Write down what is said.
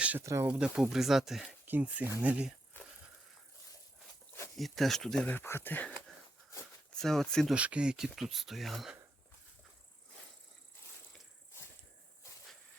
Ще треба буде пообрізати кінці гнилі і теж туди випхати. Це оці дошки, які тут стояли.